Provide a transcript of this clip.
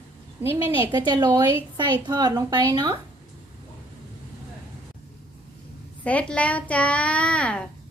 นี่แม่เนกก็จะโรยไส้ทอดลงไปเนาะ เสร็จแล้วจ้า